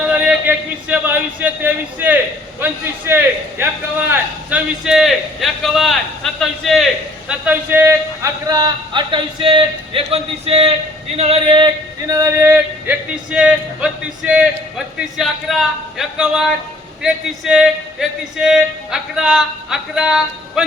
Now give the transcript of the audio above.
1001, 2100, 2200, 2300, 2500, 51, 2600, 51, 2700, 2700, 11, 2800, 2900, 3001, 3001, 3100, 3200, 3200, 3200, 11, 51, 3300, 3300, 11, 11.